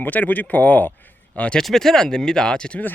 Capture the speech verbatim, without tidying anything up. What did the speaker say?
모짜리 부직포 어, 제초 매트는 안 됩니다. 제초 매트.